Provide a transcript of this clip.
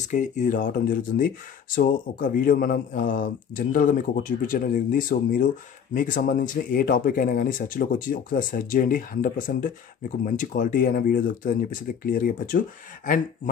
ఇది రావడం జరుగుతుంది. సో ఒక వీడియో మనం జనరల్గా మీకు ఒకటి చూపించడం జరిగింది. సో మీరు మీకు సంబంధించిన ఏ టాపిక్ అయినా కానీ సెర్చ్లోకి వచ్చి ఒకసారి సెర్చ్ చేయండి, 100% మీకు మంచి క్వాలిటీ అయిన వీడియో దొరుకుతుంది అని చెప్పేసి అయితే క్లియర్గా చెప్పచ్చు. అండ్.